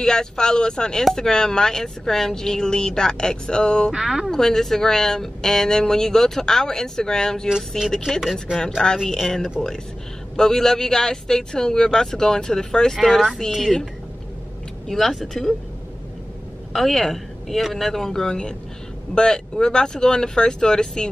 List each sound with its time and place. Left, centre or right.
0.0 s speech: left
4.0 s speech: centre
4.3 s speech: centre
8.2 s speech: centre
8.9 s speech: left
10.3 s speech: centre
12.9 s speech: centre
14.9 s speech: centre
15.1 s speech: centre
16.7 s speech: centre
19.1 s speech: left